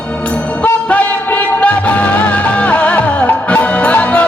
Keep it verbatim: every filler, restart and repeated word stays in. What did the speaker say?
কোথায় বৃন্দাবন?